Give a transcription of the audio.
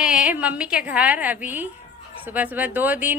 Mummy के घर अभी सुबह सुबह 2 दिन।